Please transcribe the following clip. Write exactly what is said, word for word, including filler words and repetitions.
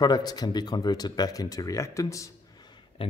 Products can be converted back into reactants, and